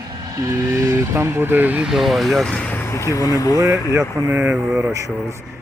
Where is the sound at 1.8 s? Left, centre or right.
Centre.